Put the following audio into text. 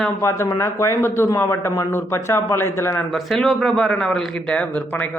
நாம் பார்த்தோம்னா கோயம்புத்தூர் மாவட்டம் மன்னூர் பச்சாப்பாளையத்தில் நண்பர் செல்வ பிரபாகரன் அவர்கள்கிட்ட விற்பனைக்கு.